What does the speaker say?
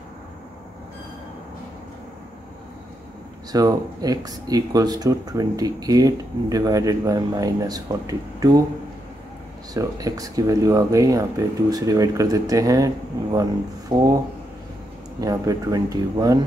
So x equals to 28 divided by minus 42। So x की value आ गई, यहाँ पे 2 से डिवाइड कर देते हैं 1 4, यहाँ पे 21।